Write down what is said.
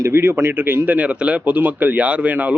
இந்த வீடியோ பண்ணிட்டு இருக்க இந்த நேரத்தில் பொதுமக்கள் யார் வேணாலும்.